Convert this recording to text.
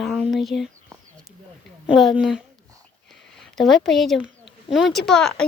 Ладно. Давай поедем. Ну, типа,